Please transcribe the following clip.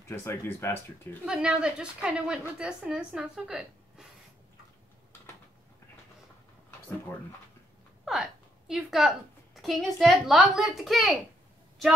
Just like these bastard tears. But now that just kind of went with this and it's not so good. It's important. What? You've got... The king is dead, long live the king!